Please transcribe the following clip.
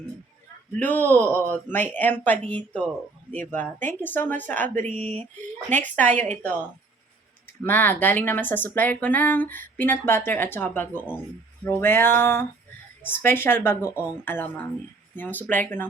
Blue, oh, may M pa dito, 'di ba? Thank you so much sa Abri. Next tayo ito. Ma, galing naman sa supplier ko ng peanut butter at saka bagoong. Roel Special Bagoong Alamang. Yung supplier ko ng